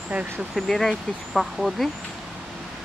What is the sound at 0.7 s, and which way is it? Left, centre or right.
Speech, centre.